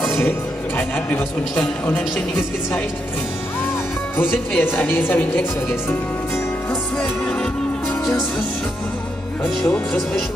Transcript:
Okay, keiner hat mir was Unanständiges gezeigt. Prima. Wo sind wir jetzt eigentlich? Jetzt habe ich den Text vergessen. Was Show? Christmas Show?